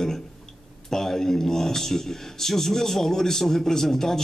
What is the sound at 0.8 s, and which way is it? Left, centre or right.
A man's voice, centre.